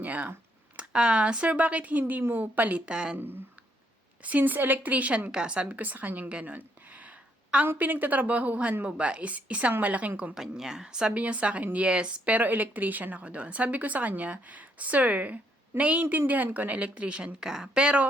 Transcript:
Niya, "Sir, bakit hindi mo palitan? Since electrician ka," sabi ko sa kanyang ganun. "Ang pinagtatrabahuhan mo ba is isang malaking kumpanya?" Sabi niya sa akin, "Yes, pero electrician ako doon." Sabi ko sa kanya, "Sir, naiintindihan ko na electrician ka. Pero